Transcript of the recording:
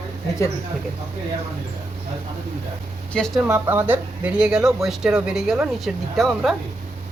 নিচের দিক থেকে। চেস্টের মাপ আমাদের বেরিয়ে গেল, ওয়েস্টেরও বেরিয়ে গেল, নিচের দিকটাও আমরা।